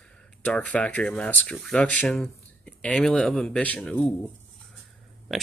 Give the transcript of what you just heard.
Dark Factory of Mass Production, Amulet of Ambition. Ooh.